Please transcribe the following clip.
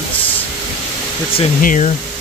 It's in here.